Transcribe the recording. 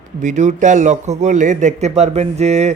ভিডিওটা লক্ষ্য করলে দেখতে পারবেন যে।